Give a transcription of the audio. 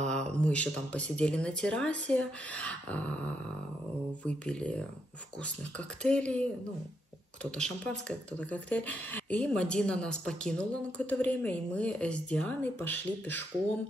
Мы еще там посидели на террасе, выпили вкусных коктейлей, ну, кто-то шампанское, кто-то коктейль. И Мадина нас покинула на какое-то время, и мы с Дианой пошли пешком.